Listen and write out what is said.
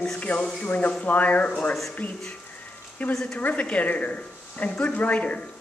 Skills doing a flyer or a speech. He was a terrific editor and good writer.